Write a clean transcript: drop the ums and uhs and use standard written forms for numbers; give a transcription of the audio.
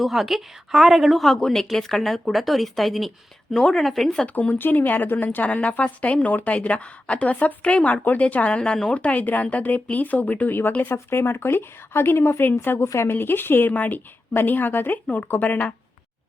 ಹಾಗೆ ಹಾರಗಳು ಹಾಗೂ ನೆಕ್ಲೆಸ್ಗಳನ್ನ ಕೂಡ ತೋರಿಸ್ತಾ ಇದ್ದೀನಿ. ನೋಡೋಣ ಫ್ರೆಂಡ್ಸ್, ಅದಕ್ಕೂ ಮುಂಚೆ ನೀವು ಯಾರಾದರೂ ನನ್ನ ಚಾನಲ್ನ ಫಸ್ಟ್ ಟೈಮ್ ನೋಡ್ತಾ ಇದ್ದೀರಾ ಅಥವಾ ಸಬ್ಸ್ಕ್ರೈಬ್ ಮಾಡ್ಕೊಳ್ದೆ ಚಾನಲ್ನ ನೋಡ್ತಾ ಇದ್ದೀರಾ ಅಂತಂದರೆ, ಪ್ಲೀಸ್ ಹೋಗ್ಬಿಟ್ಟು ಇವಾಗಲೇ ಸಬ್ಸ್ಕ್ರೈಬ್ ಮಾಡ್ಕೊಳ್ಳಿ. ಹಾಗೆ ನಿಮ್ಮ ಫ್ರೆಂಡ್ಸ್ ಹಾಗೂ ಫ್ಯಾಮಿಲಿಗೆ ಶೇರ್ ಮಾಡಿ. ಬನ್ನಿ, ಹಾಗಾದರೆ ನೋಡ್ಕೊಬರೋಣ.